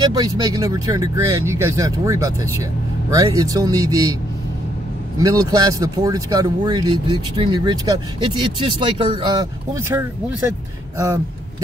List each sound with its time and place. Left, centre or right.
0.0 s speech: centre
5.2 s speech: centre